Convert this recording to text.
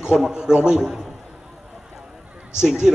คนเราไม่รู้ สิ่งที่